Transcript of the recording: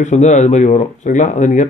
வந்து அது மாதிரி வரும், சரிங்களா? அதை நீங்கள்